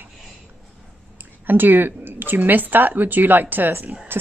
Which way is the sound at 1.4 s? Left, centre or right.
Right.